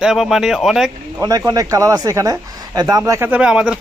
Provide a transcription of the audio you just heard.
এবং মানে অনেক অনেক অনেক কালার আছে এখানে। দাম রাখা যাবে আমাদের।